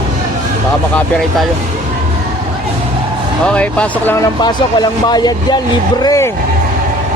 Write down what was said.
Baka makopyright tayo. Okay, pasok lang ng pasok. Walang bayad yan. Libre.